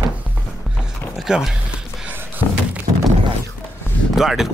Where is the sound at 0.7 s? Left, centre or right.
Centre.